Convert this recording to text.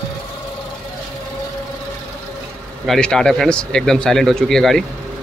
गाड़ी स्टार्ट है फ्रेंड्स, एकदम साइलेंट हो चुकी है गाड़ी।